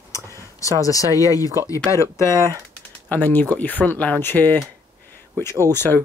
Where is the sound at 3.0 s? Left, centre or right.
Left.